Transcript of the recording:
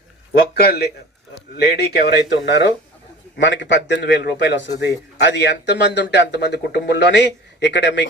ఒక్క లేడీకి ఎవరైతే ఉన్నారో మనకి 18,000 రూపాయలు వస్తుంది. అది ఎంతమంది ఉంటే అంతమంది కుటుంబంలోని ఇక్కడ మీ.